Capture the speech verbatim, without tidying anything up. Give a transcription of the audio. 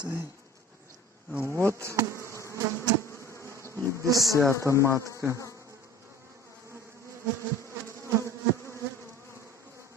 Вот і десята матка.